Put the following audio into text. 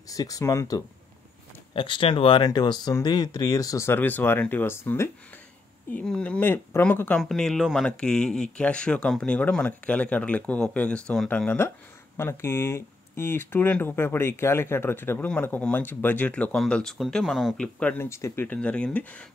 6 month extend warranty వస్తుంది, 3 years service warranty వస్తుంది. ప్రముఖ కంపెనీల్లో మనకి ఈ క్యాషియో కంపెనీ కూడా మనకి క్యాలిక్యులేటర్లు ఎక్కువగా ఉపయోగిస్తూ ఉంటాం కదా. మనకి ఈ స్టూడెంట్కి ఉపయోగపడే ఈ క్యాలిక్యులేటర్ వచ్చేటప్పుడు మనకు ఒక మంచి బడ్జెట్లో కొనదలుచుకుంటే మనం ఫ్లిప్కార్ట్ నుంచి తెప్పించడం జరిగింది.